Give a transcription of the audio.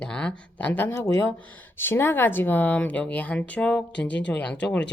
단단하고요. 신화가 지금 여기 한쪽 전진쪽 양쪽으로.